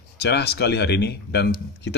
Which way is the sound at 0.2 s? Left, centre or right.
Left.